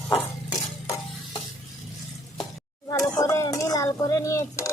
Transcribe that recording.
ভালো করে আমি লাল করে নিয়েছি।